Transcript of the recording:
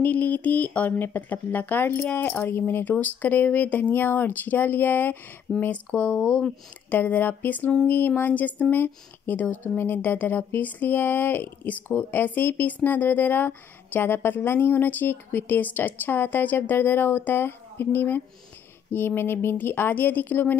ली थी और मैंने पतला पतला काट लिया है। और ये मैंने रोस्ट करे हुए धनिया और जीरा लिया है। मैं इसको दरदरा पीस लूँगी ईमान में। ये दोस्तों मैंने दरदरा पीस लिया है। इसको ऐसे ही पीसना, दरदरा, ज़्यादा पतला नहीं होना चाहिए क्योंकि टेस्ट अच्छा आता है जब दरदरा होता है भिंडी में। ये मैंने भिंडी आधी आधी किलो मैंने।